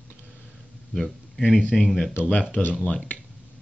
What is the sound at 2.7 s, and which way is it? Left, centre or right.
Speech, left.